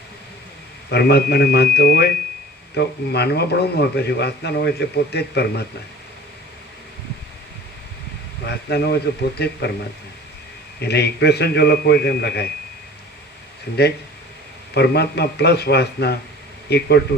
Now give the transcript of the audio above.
પરમાત્માને માનતો હોય તો માનવા પણ ન હોય, પછી વાસના ન હોય એટલે પોતે જ પરમાત્મા. વાસના ન હોય તો પોતે જ પરમાત્મા. એટલે ઇક્વેશન જો લખવું હોય તો એમ લખાય, સમજાય છે? પરમાત્મા પ્લસ વાસના ઇક્વલ ટુ.